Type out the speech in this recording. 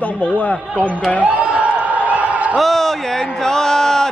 當冇啊！過唔計啊！哦，贏咗啊！